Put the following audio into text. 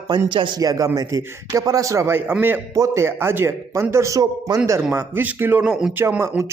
પંચાસિયા ગામેથી કે પરાશરાભાઈ, અમે પોતે આજે 1515માં 20 કિલોનો ઊંચામાં ઊંચો.